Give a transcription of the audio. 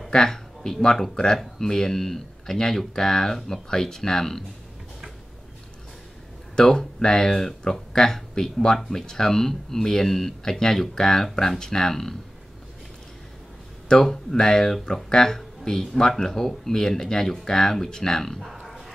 កាសពីបទឧក្រិដ្ឋមានអាជ្ញាយុកាល20ឆ្នាំ។ ទោសដែលប្រកាសពីបទមជ្ឈិមមានអាជ្ញាយុកាល5ឆ្នាំ។ ទោសដែលប្រកាសពីបទលហុមានអាជ្ញាយុកាល1ឆ្នាំ។